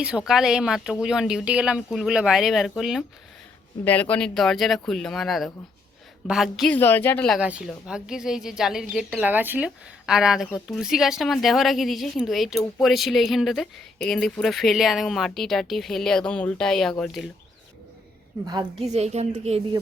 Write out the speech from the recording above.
সকালে মাত্র যখন ডিউটি গেলাম, কুলগুলো বাইরে বের করলাম, ব্যালকনির দরজাটা খুললাম, আর দেখো ভাগ্যিস দরজাটা লাগা ছিল, ভাগ্যিস এই যে জালির গেটটা লাগা ছিল। আর দেখো তুলসী গাছটা আমার দেহ রাখিয়ে দিয়েছে, কিন্তু এইটা উপরে ছিল এইখানটাতে, এখান থেকে পুরো ফেলে আর দেখো মাটি টাটি ফেলে একদম উল্টা ইয়া করে দিল। ভাগ্যিস এইখান থেকে এদিকে।